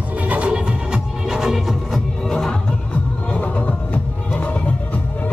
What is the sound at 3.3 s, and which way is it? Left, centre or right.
Music, left.